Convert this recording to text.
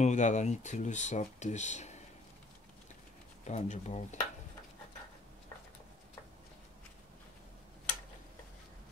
Move that, I need to loosen up this banjo bolt.